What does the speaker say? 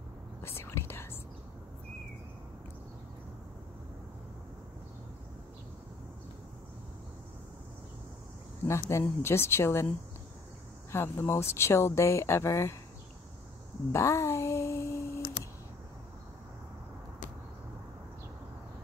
Let's see what he does. Nothing, just chilling. Have the most chill day ever. Bye.